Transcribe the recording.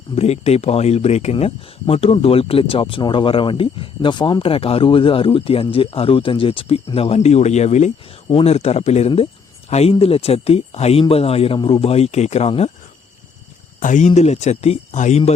Break type oil பிரேக்குங்க மற்றும் twelve clutch ஆப்ஷனோட வர வண்டி. இந்த form track 60 65 65 HP இந்த வண்டியுடைய விலை ஓனர் தரப்பிலிருந்து 5,50,000 ரூபாய் கேட்குறாங்க. 5,50,000.